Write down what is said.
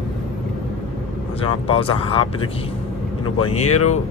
Fazer uma pausa rápida aqui. Ir no banheiro.